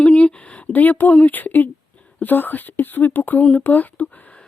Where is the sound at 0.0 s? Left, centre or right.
Left.